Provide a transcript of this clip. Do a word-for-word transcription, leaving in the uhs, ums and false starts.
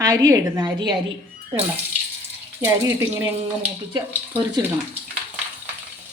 അരി ഇടുന്ന അരി അരി ഇതുണ്ടോ, ഈ അരി ഇട്ട് ഇങ്ങനെ അങ്ങ് മൂപ്പിച്ച് പൊരിച്ചെടുക്കണം.